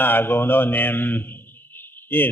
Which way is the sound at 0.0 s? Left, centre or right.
Left.